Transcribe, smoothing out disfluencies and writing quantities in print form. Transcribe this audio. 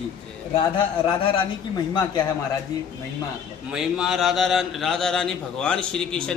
राधा रानी की महिमा क्या है महाराज जी? महिमा राधा रानी भगवान श्री कृष्ण।